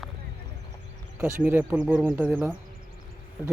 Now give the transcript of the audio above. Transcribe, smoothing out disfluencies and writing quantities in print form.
Kashmiri Apple bore म्हणतात त्याला.